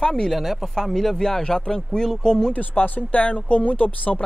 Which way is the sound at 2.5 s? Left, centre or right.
Left.